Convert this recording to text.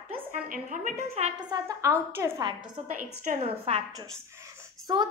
And environmental factors are the outer factors or the external factors. So